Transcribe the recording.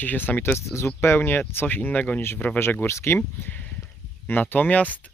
Się sami, to jest zupełnie coś innego niż w rowerze górskim. Natomiast